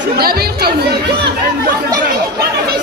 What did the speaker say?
دابا يلقاو.